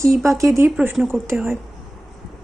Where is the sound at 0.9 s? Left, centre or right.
Centre.